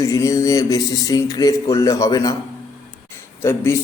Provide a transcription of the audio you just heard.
জিনিস নিয়ে বেশি সিন ক্রিয়েট করলে হবে না। তাই।